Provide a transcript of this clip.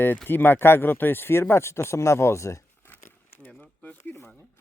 Timac Agro to jest firma, czy to są nawozy? Nie, no to jest firma, nie?